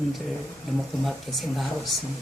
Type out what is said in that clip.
너무 고맙게 생각하고 있습니다.